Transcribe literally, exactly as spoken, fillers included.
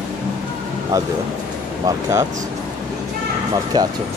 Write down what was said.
هذه ماركات ماركاتهم.